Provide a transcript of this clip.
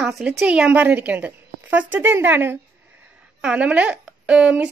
ക്ലാസ്സിൽ ചെയ്യാൻ പറഞ്ഞിരിക്കുന്നത്. ഫസ്റ്റത്തെ എന്താണ്? നമ്മൾ.